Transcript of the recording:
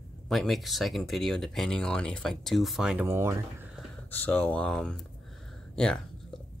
Might make a second video depending on if I do find more. So, yeah.